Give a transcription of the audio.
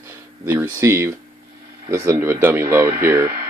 The receive, this is into a dummy load here.